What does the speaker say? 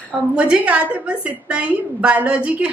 मुझे याद है बस इतना ही, बायोलॉजी के।